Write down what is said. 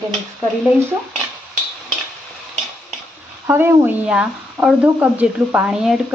Mix કરી લઈશું. હવે હું અહીંયા અડધો કપ જેટલું પાણી એડ